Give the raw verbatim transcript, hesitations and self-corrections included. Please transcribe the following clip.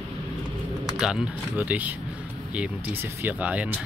Dann würde ich eben diese vier Reihen